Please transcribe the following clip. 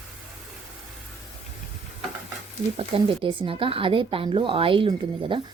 ఇవి పక్కన పెట్టేసినాక అదే ప్యాన్లో ఆయిల్ ఉంటుంది కదా,